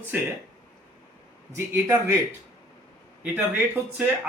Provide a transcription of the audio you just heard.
হচ্ছে যে এটার রেট হচ্ছে।